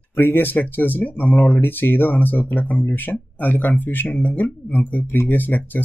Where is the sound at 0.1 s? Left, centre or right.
Left.